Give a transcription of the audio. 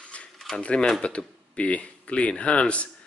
And remember to be clean hands.